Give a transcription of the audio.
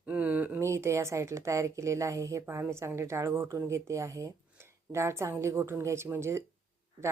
मी इथे या साईडला तयार केलेलं आहे. हे पहा, मी चांगली डाळ घोटून घेते आहे. डाळ चांगली घोटून घ्यायची म्हणजे.